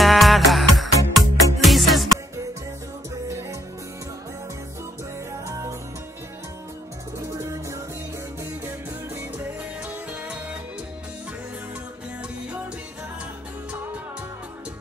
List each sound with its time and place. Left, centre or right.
0.0 s music: centre
3.3 s music: right
5.5 s music: right
7.2 s music: right
9.8 s music: centre